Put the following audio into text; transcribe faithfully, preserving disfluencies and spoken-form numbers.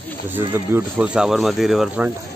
This is the beautiful Sabarmati riverfront.